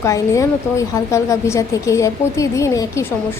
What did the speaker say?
শুকায়নি জানো তো, ওই হালকা হালকা ভেজা থেকেই যায়, প্রতিদিন একই সমস্যা।